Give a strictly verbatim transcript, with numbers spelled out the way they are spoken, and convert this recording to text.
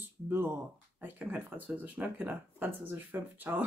Blanc. Ich kann kein Französisch, ne, Kinder? Französisch fünf, ciao.